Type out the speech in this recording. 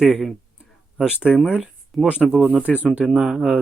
Теги HTML. Можна було натиснути на